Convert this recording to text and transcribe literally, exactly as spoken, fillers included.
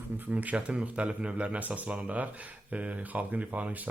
Mülkiyyətin müxtəlif növlərinə əsaslanaraq e, xalqın rifahını yüksəltmək.